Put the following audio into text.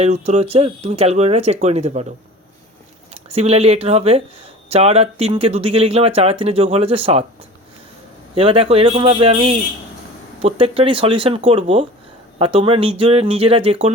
এর উত্তর হচ্ছে, তুমি ক্যালকুলেটারে চেক করে নিতে পারো। সিমিলারলি এটার হবে 4 আর 3কে দুদিকে লিখলাম, আর 4 আর 3-এর যোগফল হচ্ছে 7। এবার দেখো, এরকমভাবে আমি প্রত্যেকটারই সলিউশন করব, আর তোমরা নিজেরা যে কোনো।